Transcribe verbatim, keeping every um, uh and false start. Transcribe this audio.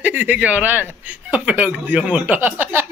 ये क्या हो रहा है? फेंक दिया मोटा।